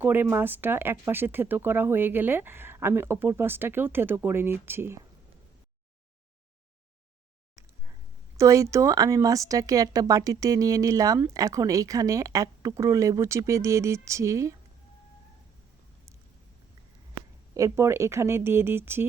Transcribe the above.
করে মাছটা এক পাশে থেতো করা হয়ে গেলে আমি অপর পাশটাকেও থেতো করে নিচ্ছি। তো এই তো আমি মাছটাকে একটা বাটিতে নিয়ে নিলাম। এখন এইখানে এক টুকরো লেবু চিপে দিয়ে দিচ্ছি। এরপর এখানে দিয়ে দিচ্ছি।